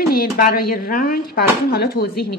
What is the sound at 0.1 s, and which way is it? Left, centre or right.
Speech, left.